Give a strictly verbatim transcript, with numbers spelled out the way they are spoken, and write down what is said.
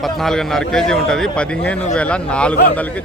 పద్నాలుగున్నర KG ఉంటుంది. పదిహేను వేల నాలుగు వందలకి.